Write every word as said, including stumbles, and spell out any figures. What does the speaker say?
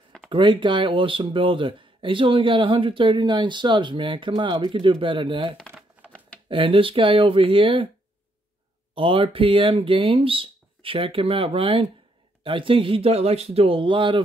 Great guy, awesome builder. And he's only got a hundred thirty-nine subs, man. Come on, we could do better than that. And this guy over here, R P M Games. Check him out, Ryan. I think he do, likes to do a lot of